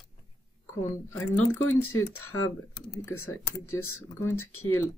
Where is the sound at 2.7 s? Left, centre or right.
Centre.